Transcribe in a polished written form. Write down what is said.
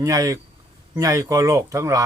ใหญ่กว่าโลกทั้งหลาย